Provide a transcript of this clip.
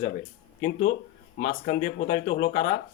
যাবে। কিন্তু মাঝখান দিয়ে প্রতারিত হলো কারা?